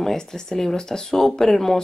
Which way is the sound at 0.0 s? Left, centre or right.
Centre.